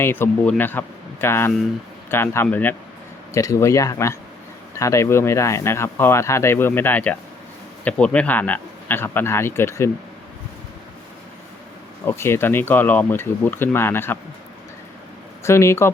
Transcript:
สมบูรณ์นะครับ การทำแบบนี้ จะถือว่ายากนะ ถ้า driver ไม่ได้นะครับ เพราะว่าถ้า driver ไม่ได้จะปลดไม่ผ่านอะนะครับ ปัญหาที่เกิดขึ้น โอเค ตอนนี้ก็รอมือถือบูตขึ้นมานะครับ เครื่องนี้ก็